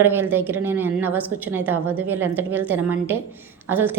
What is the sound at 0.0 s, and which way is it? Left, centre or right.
A woman's voice, centre.